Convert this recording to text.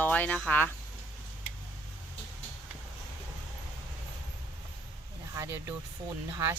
ร้อยนะคะ นี่นะคะ เดี๋ยวดูดฝุ่นนะคะ